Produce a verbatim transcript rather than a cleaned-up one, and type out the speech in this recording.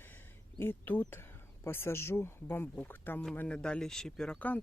І тут посажу бамбук. Там у мене далі ще піракантус.